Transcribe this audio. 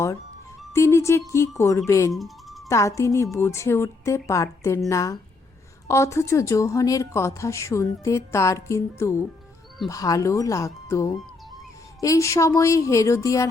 তিনি যে কি করবেন তা তিনি বুঝে উঠতে পারতেন না। অথচ যোহনের কথা শুনতে তার কিন্তু ভালো লাগত। এই সময়ে হেরোদিয়ার